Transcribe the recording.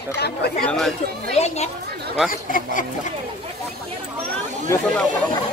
ហ្នឹងហើយបាទ។